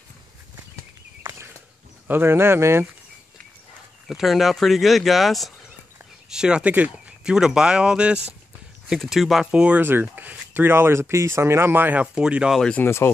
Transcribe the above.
Other than that, man, it turned out pretty good, guys. Shit, I think if you were to buy all this, I think the 2x4s are $3 a piece. I mean, I might have $40 in this whole